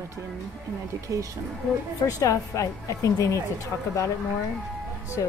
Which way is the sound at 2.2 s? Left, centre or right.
Left.